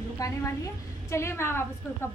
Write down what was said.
Look आने वाली है। चलिए मैं आपको इसका।